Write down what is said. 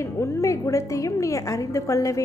உண்மை குணத்தையும் நீ அறிந்து கொள்ள வேண்டும்.